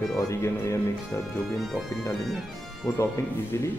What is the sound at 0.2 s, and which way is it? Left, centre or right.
Speech, left.